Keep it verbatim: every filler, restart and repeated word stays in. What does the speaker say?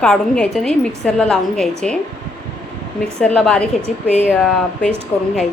काढून घ्यायचं नाही, मिक्सरला लावून घ्यायचे. मिक्सरला बारीक ह्याची पे पेस्ट करून घ्यायची.